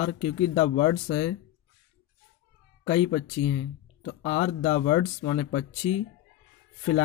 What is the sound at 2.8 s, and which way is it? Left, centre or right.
Speech, centre.